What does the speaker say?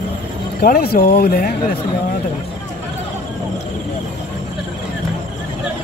കളി സ്ലോവില്ലേ, രസമില്ലാത്ത കളി.